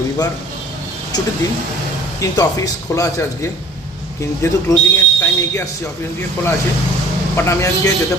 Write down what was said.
রবিবার ছুটির দিন, কিন্তু অফিস খোলা আছে আজকে। কিন্তু যেহেতু ক্লোজিংয়ের টাইম এগিয়ে আসছে, অফিস আজকে খোলা আছে, বাট আমি আজকে যেতে